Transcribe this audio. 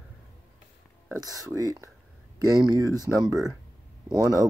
That's sweet. Game used number 1 of